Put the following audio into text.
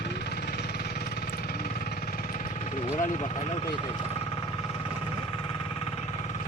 इकडे वर आली बसायला होता इथे.